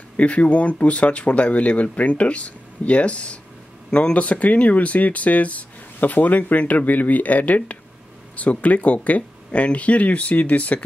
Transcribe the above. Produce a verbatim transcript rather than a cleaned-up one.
If you want to search for the available printers, yes. Now on the screen you will see it says the following printer will be added. So click OK, and here you see this screen.